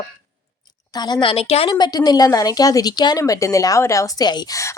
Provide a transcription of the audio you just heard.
തല നനയ്ക്കാനും പറ്റുന്നില്ല, നനയ്ക്കാതിരിക്കാനും പറ്റുന്നില്ല, ആ ഒരവസ്ഥയായി.